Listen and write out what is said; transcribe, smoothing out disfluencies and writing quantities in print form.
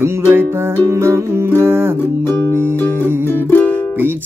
Lungrai tang nong ang mani.